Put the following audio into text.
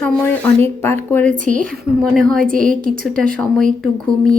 সময় অনেক পার করেছি, মনে হয় যে এই কিছুটা সময় একটু ঘুমিয়ে।